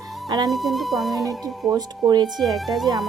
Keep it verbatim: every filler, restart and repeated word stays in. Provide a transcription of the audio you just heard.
আর আমি কিন্তু community post করেছি একটা যে আমার।